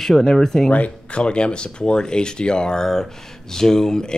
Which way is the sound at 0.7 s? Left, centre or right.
Left.